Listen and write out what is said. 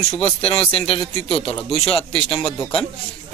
সুভাষ সেন্টারের তৃতীয় তলা, 238 নম্বর দোকান।